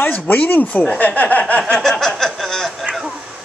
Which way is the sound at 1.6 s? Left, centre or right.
Centre.